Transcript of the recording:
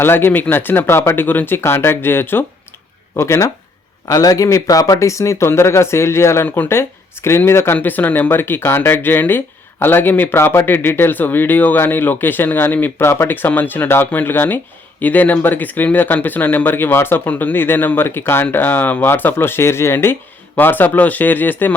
అలాగే మీకు నచ్చిన ప్రాపర్టీ గురించి కాంటాక్ట్ చేయొచ్చు, ఓకేనా? అలాగే మీ ప్రాపర్టీస్ని తొందరగా సేల్ చేయాలనుకుంటే స్క్రీన్ మీద కనిపిస్తున్న నెంబర్కి కాంటాక్ట్ చేయండి. అలాగే మీ property details, video కానీ, లొకేషన్ కానీ, మీ ప్రాపర్టీకి సంబంధించిన డాక్యుమెంట్లు కానీ ఇదే నెంబర్కి, స్క్రీన్ మీద కనిపిస్తున్న నెంబర్కి వాట్సాప్ ఉంటుంది. ఇదే నెంబర్కి వాట్సాప్లో షేర్ చేయండి. వాట్సాప్లో షేర్ చేస్తే.